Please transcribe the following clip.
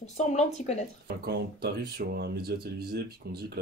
Font semblant de s'y connaître. Quand t'arrives sur un média télévisé puis qu'on dit que